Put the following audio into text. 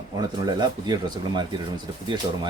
ഓണത്തിനുള്ള എല്ലാ പുതിയ ഡ്രസ്സുകളും ആരതി റെഡിമെയ്ഡ്സിന്റെ പുതിയ ഷോറൂം.